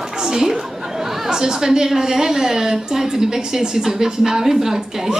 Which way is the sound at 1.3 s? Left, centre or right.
Centre.